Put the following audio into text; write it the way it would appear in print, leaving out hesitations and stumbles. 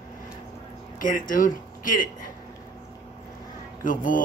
Get it, dude. Get it. Good boy.